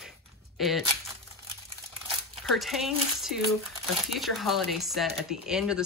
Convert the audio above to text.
It pertains to a future holiday set at the end of the